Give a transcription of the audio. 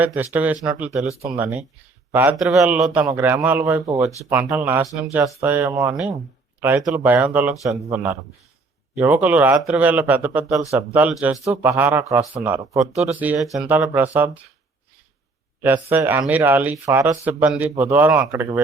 తిష్టవేసినట్లు తెలుస్తుందని, రాత్రి వేళల్లో తమ గ్రామాల వైపు వచ్చి పంటలు నాశనం చేస్తాయేమో అని రైతులు భయాందోళనకు చెందుతున్నారు. యువకులు రాత్రి వేళ పెద్ద పెద్ద శబ్దాలు చేస్తూ పహారా కాస్తున్నారు. Kothuru CI Chintala Prasad, SI Ameer Ali, forest సిబ్బంది బుధవారం అక్కడికి.